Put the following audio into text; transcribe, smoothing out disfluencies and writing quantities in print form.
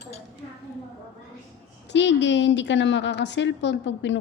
Sige, hindi ka na makaka-cellphone pag.